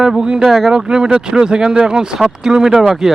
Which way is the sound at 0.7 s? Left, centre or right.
Right.